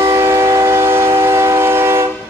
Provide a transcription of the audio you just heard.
(no speech)